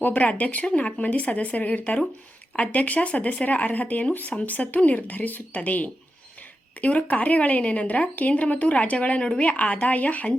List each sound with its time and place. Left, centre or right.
0.0 s speech: left